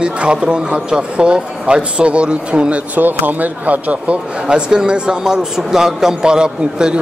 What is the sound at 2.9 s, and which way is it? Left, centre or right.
Speech, right.